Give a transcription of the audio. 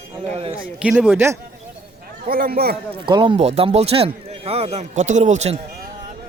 কি লেবু এটা? কলম্বো। কলম্বো। দাম বলছেন? হ্যাঁ, দাম। কত করে বলছেন?